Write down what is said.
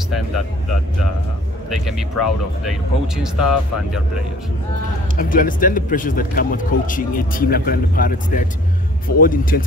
That they can be proud of their coaching staff and their players. Do you understand the pressures that come with coaching a team like Orlando Pirates that, for all intents